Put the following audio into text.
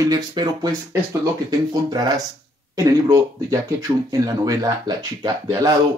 Pero pues esto es lo que te encontrarás en el libro de Jack Ketchum en la novela La chica de al lado.